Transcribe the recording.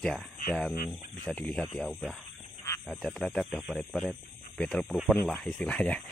Dan bisa dilihat ya, udah lecet-lecet, udah baret-baret, battle proven lah istilahnya.